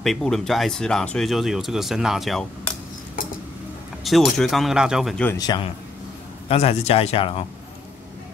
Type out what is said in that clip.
北部人比较爱吃辣，所以就是有这个生辣椒。其实我觉得刚那个辣椒粉就很香了，但是还是加一下了哦。